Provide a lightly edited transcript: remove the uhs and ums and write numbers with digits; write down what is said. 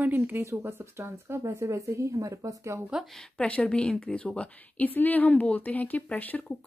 Increase होगा substance का, वैसे वैसे ही हमारे पास क्या होगा, प्रेशर भी इंक्रीज होगा। इसलिए हम बोलते हैं कि प्रेशर कुकर।